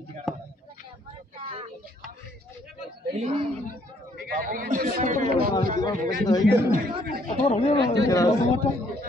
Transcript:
কতবার হলে।